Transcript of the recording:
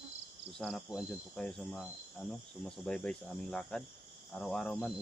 So sana po andyan po kayo sumasubaybay sa aming lakad. Araw-araw man.